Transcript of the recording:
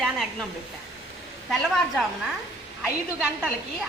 యజ్ఞం పెట్టా. తెల్లవారుజామున 5 గంటలకి.